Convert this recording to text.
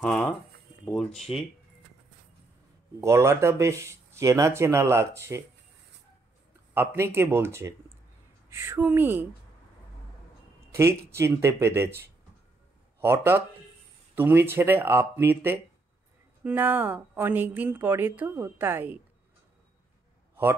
হ্যাঁ বলছি। গলাটা বেশ চেনা চেনা লাগছে। আপনি কে বলছেন? সুমি। ঠিক চিনতে পেরেছি। হঠাৎ তুমি ছেড়ে আপনিতে? না, অনেকদিন পরে তো তাই।